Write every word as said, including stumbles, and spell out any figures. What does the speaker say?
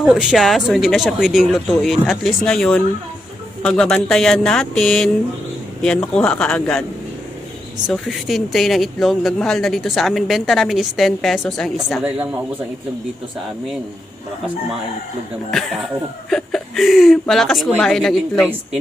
Siya, so hindi na siya pwedeng lutuin. At least ngayon, pagbabantayan natin, yan, makuha ka agad. So, fifteen tray ng itlog. Nagmahal na dito sa amin. Benta namin is ten pesos ang isa. Madali lang maubos ang itlog dito sa amin. Malakas kumain itlog ng mga tao. Malakas kumain ng itlog.